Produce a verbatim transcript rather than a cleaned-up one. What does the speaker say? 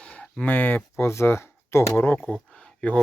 Ми поза того року його.